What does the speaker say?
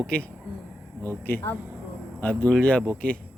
Okay. Okay. Abdullah Buki.